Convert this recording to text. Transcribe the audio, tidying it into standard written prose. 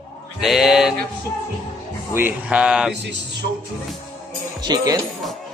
Then we have chicken.